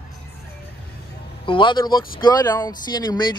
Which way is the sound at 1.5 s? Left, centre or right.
Centre.